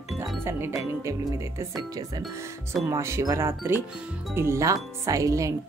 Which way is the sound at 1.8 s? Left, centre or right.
Right.